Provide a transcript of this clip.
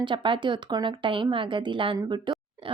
Chapati ಹೊತ್ಕೊಳಕ್ಕೆ time ಆಗೋದಿಲ್ಲ ಅಂದ್ಬಿಟ್ಟು.